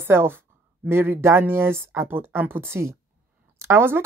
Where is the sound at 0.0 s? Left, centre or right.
Right.